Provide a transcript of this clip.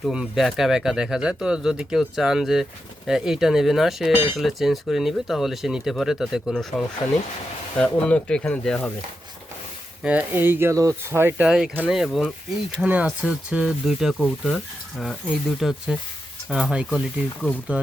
একটু ব্যাকা ব্যাকা দেখা যায়। তো যদি কেউ চান যে এইটা নেবে না, সে আসলে চেঞ্জ করে নিবে, তাহলে সে নিতে পারে, তাতে কোনো সমস্যা নেই। অন্য একটা এখানে দেওয়া হবে। এই গেল 6টা এখানে। এবং এইখানে আছে হচ্ছে দুইটা কবুতর। এই দুইটা হচ্ছে হাই কোয়ালিটির কবুতর।